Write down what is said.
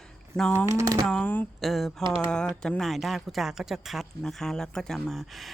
น้องน้องพอจำหน่ายได้ครูจาก็จะคัดนะคะ แล้วก็จะมา